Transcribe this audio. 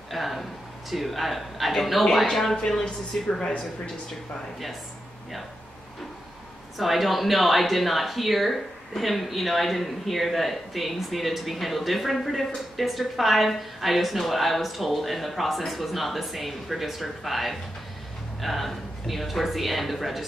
I don't know why. And John Finley's the supervisor for District 5. Yes, yep. So I don't know, I did not hear him, I didn't hear that things needed to be handled different for District 5. I just know what I was told, and the process was not the same for District 5. Towards the end of registration.